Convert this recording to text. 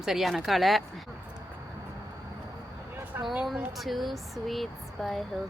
சரியான களை. Home 2 Suites by Hilton.